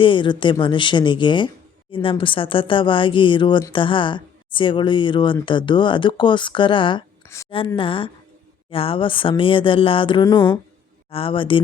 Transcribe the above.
ಇರುತ್ತೆ ಮನುಷ್ಯನಿಗೆ. ನಮ್ಮ ಸತತವಾಗಿ ಇರುವಂತಹ ಸಮಸ್ಯೆಗಳು ಇರುವಂಥದ್ದು. ಅದಕ್ಕೋಸ್ಕರ ಇದನ್ನು ಯಾವ ಸಮಯದಲ್ಲಾದ್ರೂ, ಯಾವ ದಿನ.